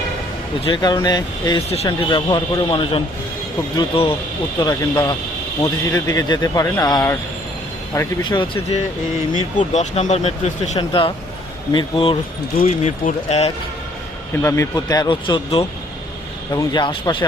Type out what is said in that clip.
তো যে কারণে এই স্টেশনটি ব্যবহার করেও মানুষজন খুব দ্রুত উত্তরা কিংবা মতিঝিলের দিকে যেতে পারেন। আর আরেকটি বিষয় হচ্ছে যে এই মিরপুর 10 নম্বর মেট্রো স্টেশনটা মিরপুর 2, মিরপুর 1 কিংবা মিরপুর 13, 14 এবং যে আশপাশে।